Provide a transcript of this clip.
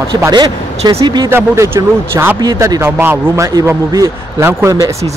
ဖြစ်ပါတယ်။ Chelsea ပြည်သက်မဟုတ်တဲ့ကျွန်တော်တို့ဂျားပြည်သက်တွေတောင်မှ Roman Abramovich လမ်းခွဲမဲ့အစီအစဉ်